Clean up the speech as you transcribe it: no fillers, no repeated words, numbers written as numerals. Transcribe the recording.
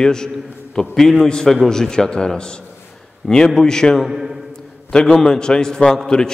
To pilnuj swego życia teraz. Nie bój się tego męczeństwa, które